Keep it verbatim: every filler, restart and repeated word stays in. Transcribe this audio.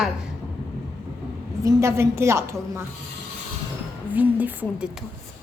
Winda wentylator ma. Windy fundy to.